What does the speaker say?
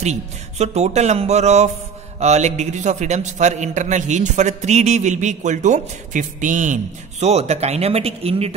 3. So total number of like degrees of freedoms for internal hinge for a 3D will be equal to 15. So the kinematic.